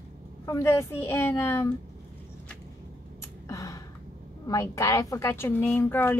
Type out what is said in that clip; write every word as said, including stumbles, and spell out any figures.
From Desi and um, oh my God, I forgot your name, girl.